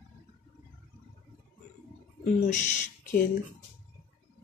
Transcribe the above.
मुश्किल।